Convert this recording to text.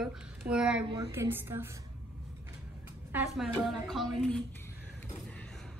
Where I work and stuff. That's my Lola calling me.